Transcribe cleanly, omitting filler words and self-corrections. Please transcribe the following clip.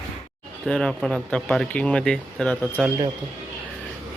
तर आपण आता पार्किंगमध्ये, तर आता चाललो आपण.